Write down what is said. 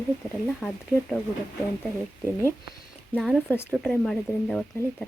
ಈ ಥರ ಎಲ್ಲ ಹದಗೆಟ್ಟೋಗ್ಬಿಡುತ್ತೆ ಅಂತ ಹೇಳ್ತೀನಿ. ನಾನು ಫಸ್ಟು ಟ್ರೈ ಮಾಡೋದ್ರಿಂದ ಒಟ್ಟಿನಲ್ಲಿ ಈ ಥರ.